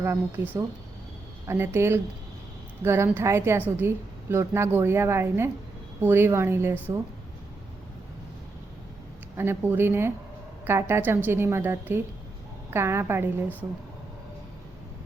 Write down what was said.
મૂકીશું અને તેલ ગરમ થાય ત્યાં સુધી લોટના ગોળિયા વાળીને પૂરી વણી લેશું અને પૂરીને કાંટા ચમચીની મદદથી કાણા પાડી લેશું.